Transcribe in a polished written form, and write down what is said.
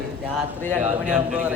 രാത്രി 2 മണിയാകുമ്പോൾ.